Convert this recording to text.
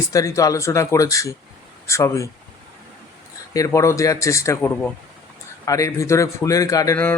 বিস্তারিত আলোচনা করেছি সবই, এরপরও দেওয়ার চেষ্টা করব। আর এর ভিতরে ফুলের গার্ডেনের।